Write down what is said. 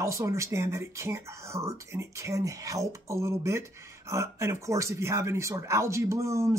Also understand that it can't hurt and it can help a little bit. And of course, if you have any sort of algae blooms,